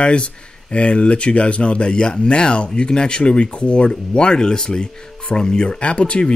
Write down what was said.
And let you guys know that yeah, now you can actually record wirelessly from your Apple TV.